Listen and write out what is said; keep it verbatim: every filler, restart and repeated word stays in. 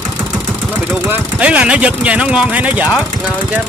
Nó bị rung á. Ý là nó giật vậy nó ngon hay nó dở? Ngon chứ.